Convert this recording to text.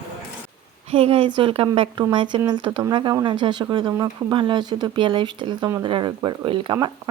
Hey guys, welcome back to my channel. তো তোমরা কেমন আছো? আশা করি তোমরা খুব ভালো আছো। তো পিয়া লাইফস্টাইলে তোমাদের আর একবার welcome. আর